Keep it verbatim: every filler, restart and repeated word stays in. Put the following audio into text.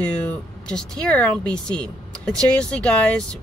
Just here around B C. Like seriously guys,